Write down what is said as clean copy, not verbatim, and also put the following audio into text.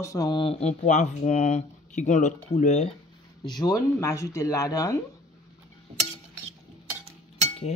Se yon pwavwon ki gon lòt koulè, jòn, m ajoute l ladan. Ok.